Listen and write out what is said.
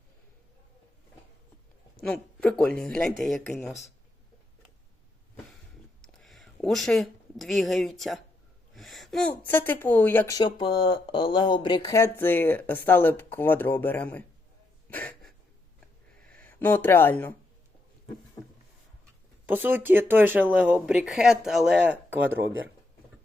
Ну, прикольний, гляньте, який нос. Уши двигаються. Ну, це типу, якщо б Лего Брікхеди стали б квадроберами. Ну, от реально. По суті, той же Лего Брікхед, але квадробер.